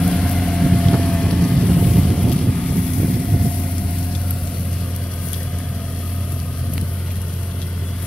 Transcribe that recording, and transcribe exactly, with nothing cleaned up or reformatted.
(no speech)